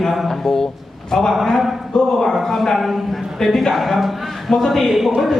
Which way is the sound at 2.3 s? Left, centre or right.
Centre.